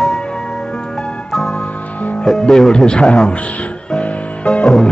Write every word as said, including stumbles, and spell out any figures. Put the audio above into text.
That built his house on